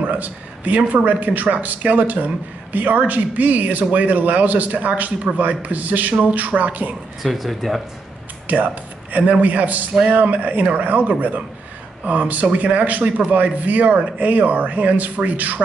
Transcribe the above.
The infrared can track skeleton. The RGB is a way that allows us to actually provide positional tracking. So it's a depth? Depth. And then we have SLAM in our algorithm. So we can actually provide VR and AR hands-free tracking.